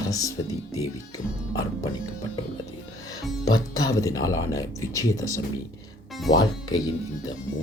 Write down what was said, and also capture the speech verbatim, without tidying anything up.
சரஸ்வதி தேவிக்கும் அர்ப்பணிக்கப்பட்டுள்ளது. பத்தாவது நாளான விஜயதசமி வாழ்க்கையின் இந்த.